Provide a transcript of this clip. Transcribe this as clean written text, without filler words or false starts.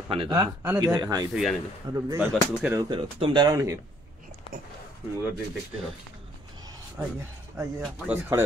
आने दो। हाँ, आने दो। हाँ, इधर ही आने दो। बस बस, रुके रहो, रुके रहो, तुम डराओ नहीं, उधर देखते रहो। आइए आइए, बस खड़े।